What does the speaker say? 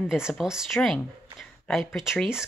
Invisible String by Patrice